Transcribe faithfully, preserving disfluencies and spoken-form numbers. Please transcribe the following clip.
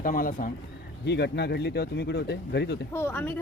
आता मला सांग, ही घटना घडली तेव्हा तुम्ही कुठे होते? घरीच होते? हो, आम्ही.